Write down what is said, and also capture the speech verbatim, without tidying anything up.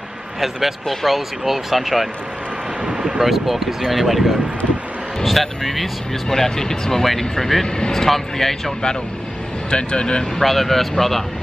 Has the best pork rolls in all of Sunshine. Roast pork is the only way to go. Just at the movies, we just bought our tickets, so we're waiting for a bit. It's time for the age-old battle. Dun dun dun, brother versus brother.